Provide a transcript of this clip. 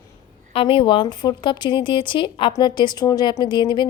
আমি 1/4 কাপ চিনি দিয়েছি, আপনার টেস্ট অনুযায়ী আপনি দিয়ে নেবেন।